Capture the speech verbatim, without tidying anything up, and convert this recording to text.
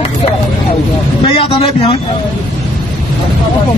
Peyi a tande byen.